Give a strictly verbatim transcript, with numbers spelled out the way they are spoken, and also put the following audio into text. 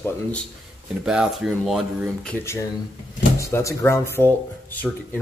Buttons in a bathroom, laundry room, kitchen. So that's a ground fault circuit.